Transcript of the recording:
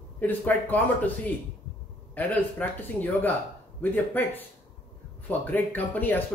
It is quite common to see adults practicing yoga with their pets for great company as well.